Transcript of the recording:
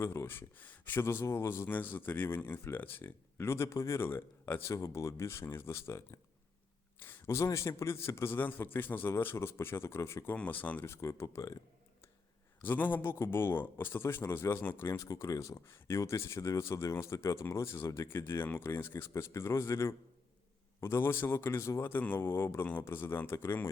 Гроші, що дозволило знизити рівень інфляції. Люди повірили, а цього було більше, ніж достатньо. У зовнішній політиці президент фактично завершив розпочату Кравчуком Масандрівську епопею. З одного боку було остаточно розв'язано кримську кризу, і у 1995 році завдяки діям українських спецпідрозділів вдалося локалізувати новообраного президента Криму.